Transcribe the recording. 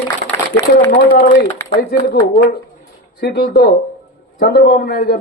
ఇక్కడ 160 పైచీలకు సీట్లతో చంద్రబాబు నాయుడు గారు.